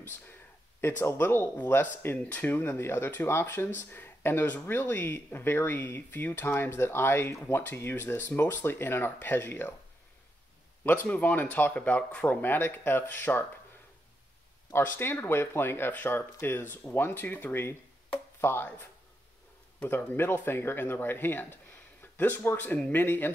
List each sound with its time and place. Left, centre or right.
0.0 s speech: left
10.8 s speech: left
14.7 s speech: left